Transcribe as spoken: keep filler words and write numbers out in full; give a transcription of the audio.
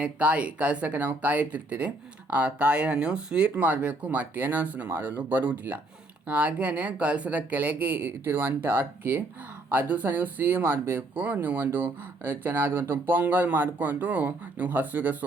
ಕಾಯಿ ಕಳಸಕ್ಕೆ ನಾವು ಕಾಯಿ ಇಟ್ಟಿರ್ತೀರಿ, ಆ ಕಾಯಿನ ನೀವು ಸ್ವೀಟ್ ಮಾಡಬೇಕು, ಮತ್ತು ಏನನ್ಸು ಮಾಡಲು ಬರುವುದಿಲ್ಲ. ಹಾಗೆಯೇ ಕಳಸದ ಕೆಳಗೆ ಇಟ್ಟಿರುವಂಥ ಅಕ್ಕಿ ಅದು ಸಹ ನೀವು ಸಿಹಿ ಮಾಡಬೇಕು. ನೀವು ಒಂದು ಚೆನ್ನಾಗಿರುವಂಥ ಪೊಂಗಲ್ ಮಾಡಿಕೊಂಡು ನೀವು ಹಸುವಿಗೆ.